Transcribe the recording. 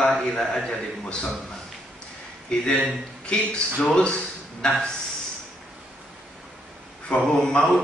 Ila ajalin musamma. He then keeps those nafs. For whom maut.